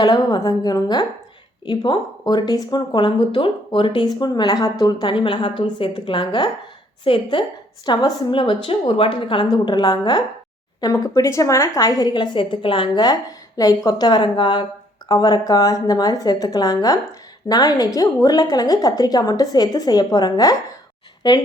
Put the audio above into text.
அளவு வதங்கணுங்க. இப்போது 1 teaspoon குழம்புத்தூள், 1 teaspoon மிளகாத்தூள், தனி மிளகாத்தூள் சேர்த்துக்கலாங்க. சேர்த்து ஸ்டவ்வை சிம்மில் வச்சு ஒரு வாட்டி கலந்து விட்டுறலாங்க. நமக்கு பிடிச்சமான காய்கறிகளை சேர்த்துக்கலாங்க. லைக் கொத்தவரங்காய், அவரைக்காய் இந்த மாதிரி சேர்த்துக்கலாங்க. நான் இன்றைக்கி உருளைக்கிழங்கு, கத்திரிக்காய் மட்டும் சேர்த்து செய்ய போகிறேங்க. 2.